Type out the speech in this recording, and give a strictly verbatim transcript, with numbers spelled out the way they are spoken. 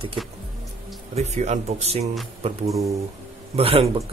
Sedikit review unboxing berburu barang bekas.